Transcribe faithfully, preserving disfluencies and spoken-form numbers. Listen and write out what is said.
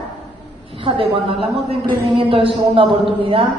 Fíjate, cuando hablamos de emprendimiento de segunda oportunidad,